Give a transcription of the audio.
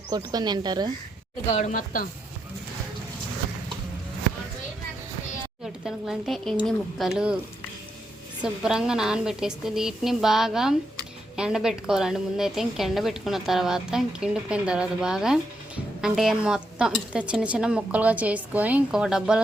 కొట్టుకొని తింటారు. గౌడు మొత్తం ఒట్టి తునకలు అంటే ఎండి ముక్కలు శుభ్రంగా నానబెట్టేసుకుని వీటిని బాగా ఎండబెట్టుకోవాలండి. ముందైతే ఇంక ఎండబెట్టుకున్న తర్వాత ఇంక ఎండిపోయిన తర్వాత బాగా అంటే మొత్తం ఇంత చిన్న చిన్న ముక్కలుగా చేసుకొని ఇంకో డబ్బాలో.